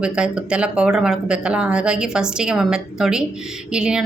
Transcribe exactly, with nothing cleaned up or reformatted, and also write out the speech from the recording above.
ಬೇಕಾಗುತ್ತೆಲ್ಲ powder ಮಾಡ್ಕೋಬೇಕಲ್ಲ, ಹಾಗಾಗಿ ಫಸ್ಟಿಗೆ ಮೆತ್ತ ನೋಡಿ ಇಲ್ಲಿ.